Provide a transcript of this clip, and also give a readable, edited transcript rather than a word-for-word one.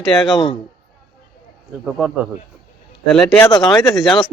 টাকা কামাবো। তো করতেছিস। তাহলে টিয়া তো কামাইতেছি, জানোস।